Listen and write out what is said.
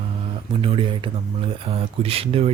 മുന്നോടിയായിട്ട് നമ്മൾ കുരിശിന്റെ.